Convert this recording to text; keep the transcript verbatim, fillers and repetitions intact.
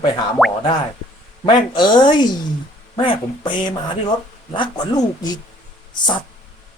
ไปหาหมอได้ แม่งเอ้ย แม่ผมเปมาที่รถรักกว่าลูกอีก สัตว์